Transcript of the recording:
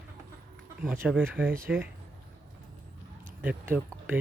মোচা বের হয়েছে, দেখতেও বেশ।